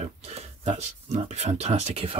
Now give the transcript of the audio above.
That'd be fantastic if